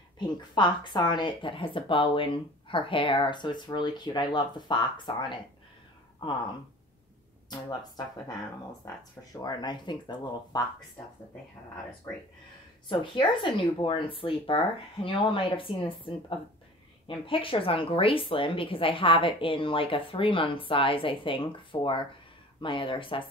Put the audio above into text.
Pink fox on it that has a bow in her hair, so it's really cute. I love the fox on it. I love stuff with animals, that's for sure. And I think the little fox stuff that they have out is great. So here's a newborn sleeper, and you all might have seen this in pictures on Gracelyn, because I have it in like a 3-month size, I think, for my other